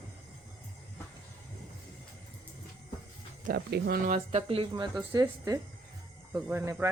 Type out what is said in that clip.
તો આપણી હોનવાસ તકલીફમાં તો છે જ તે. ભગવાનને.